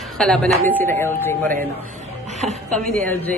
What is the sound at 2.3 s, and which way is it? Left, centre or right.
Music, centre.